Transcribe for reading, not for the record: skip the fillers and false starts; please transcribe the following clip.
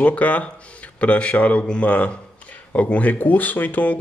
Deslocar para achar algum recurso ou então